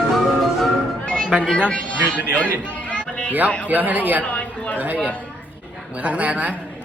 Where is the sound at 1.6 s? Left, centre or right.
Left.